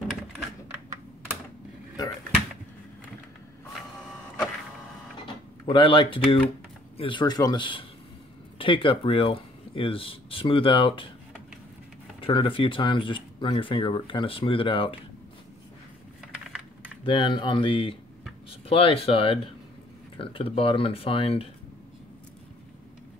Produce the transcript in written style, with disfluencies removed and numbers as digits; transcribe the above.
All right. What I like to do is, first of all, on this take-up reel is smooth out, turn it a few times, just run your finger over it, kind of smooth it out. Then on the supply side, turn it to the bottom and find